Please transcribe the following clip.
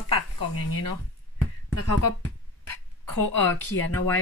ตัดกล่องอย่างนี้เนาะ แล้วเขาก็ เขียนเอาไว้